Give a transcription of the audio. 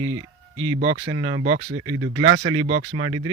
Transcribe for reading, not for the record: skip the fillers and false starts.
ಈ ಬಾಕ್ಸನ್ನು, ಬಾಕ್ಸ್ ಇದು ಗ್ಲಾಸಲ್ಲಿ ಬಾಕ್ಸ್ ಮಾಡಿದರೆ.